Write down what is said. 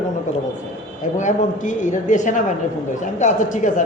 কথা বলছে এবং এমনকি এটা দিয়ে সেনাবাহিনীর ফোন করেছে। আমি তো আচ্ছা ঠিক আছে।